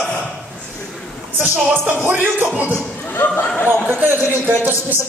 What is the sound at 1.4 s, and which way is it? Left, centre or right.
Music, right.